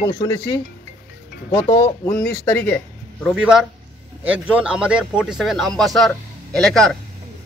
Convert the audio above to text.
এবং শুনেছি গত 19 তারিখে রবিবার একজন আমাদের 47 আমবাসার এলাকার।